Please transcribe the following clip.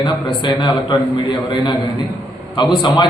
Press అయినా, electronic media ఎవరైనా కానీ తగు సమాచారం.